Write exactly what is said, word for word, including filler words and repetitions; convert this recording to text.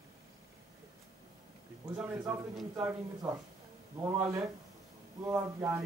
Hocam etrafta bir miktar bir inmit var. Normalde buralar yani.